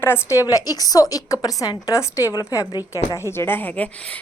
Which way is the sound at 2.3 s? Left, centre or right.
Left.